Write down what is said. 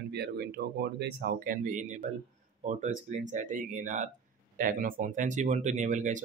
And we are going to talk about guys how can we enable auto screen setting in our Tecno phone. Friends, we want to enable guys.